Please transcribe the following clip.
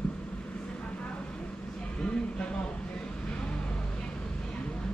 Pepper okay? Pepper okay.